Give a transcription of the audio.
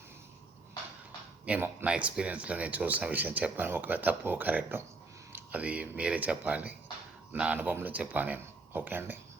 ఏమో నా ఎక్స్పీరియన్స్లో నేను చూసిన విషయం చెప్పాను. ఒకవేళ తప్పు కరెక్ట్ అది మీరే చెప్పాలి. నా అనుభవంలో చెప్పాను నేను. ఓకే అండి.